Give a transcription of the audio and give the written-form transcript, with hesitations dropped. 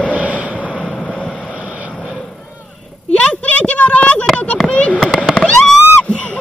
Я с третьего раза только прыгну. Блядь!